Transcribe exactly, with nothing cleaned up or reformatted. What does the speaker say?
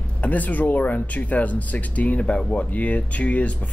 And this was all around two thousand sixteen, about what year, two years before.